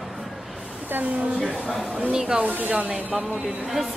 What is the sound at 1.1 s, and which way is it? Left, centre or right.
Speech, right.